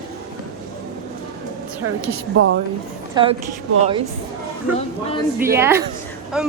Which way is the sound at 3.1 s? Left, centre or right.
Centre.